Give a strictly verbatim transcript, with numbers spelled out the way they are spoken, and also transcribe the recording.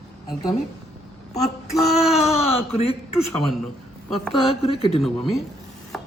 আলুটা আমি পাতলা করে, একটু সামান্য পাতলা করে কেটে নেবো আমি।